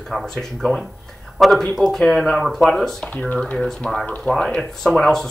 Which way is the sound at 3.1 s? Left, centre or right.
Centre.